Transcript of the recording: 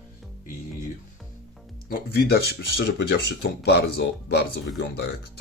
I no, widać, szczerze powiedziawszy, to bardzo, bardzo wygląda jak